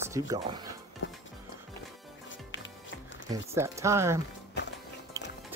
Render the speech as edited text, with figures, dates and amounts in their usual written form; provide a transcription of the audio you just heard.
Keep going. It's that time.